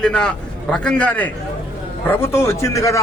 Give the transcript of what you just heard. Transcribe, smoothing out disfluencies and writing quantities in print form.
రకంగానే ప్రభుత్వం వచ్చింది కదా.